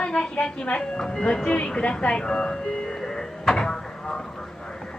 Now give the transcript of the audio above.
アが開きます。ご注意ください。